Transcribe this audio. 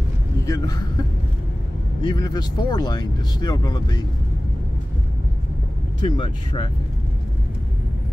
You get, even if it's 4 lanes, it's still going to be too much traffic.